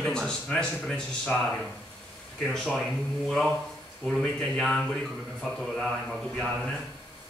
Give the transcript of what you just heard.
Non è sempre necessario, perché non so, in un muro o lo metti agli angoli come abbiamo fatto là in Valdobbiadene.